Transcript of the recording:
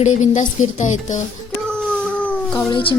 इकडे बिंदास फिरता येतं. कावळ्याची.